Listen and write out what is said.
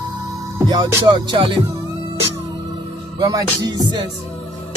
Yo, talk, Charlie. Where my Jesus?